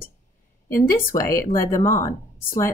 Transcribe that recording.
In this way it led them on, slightly.